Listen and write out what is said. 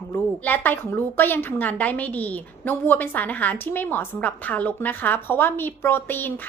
ของลูก และไตของลูกก็ยังทำงานได้ไม่ดี นมวัวเป็นสารอาหารที่ไม่เหมาะสำหรับทารกนะคะ เพราะว่ามีโปรตีนไข